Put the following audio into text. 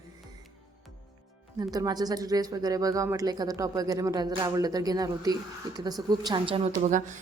नंतर माझ्यासाठी ड्रेस वगैरे बघावं म्हटलं, एखादा टॉप वगैरे मला जर आवडलं तर घेणार होती. इथे तसं खूप छान छान होतं बघा.